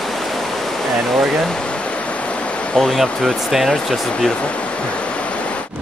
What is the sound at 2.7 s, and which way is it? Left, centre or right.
Speech, centre.